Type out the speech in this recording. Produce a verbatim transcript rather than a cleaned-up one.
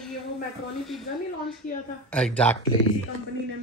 ये वो macaroni pizza नहीं लॉन्च किया था? एग्जैक्टली। कंपनी ने।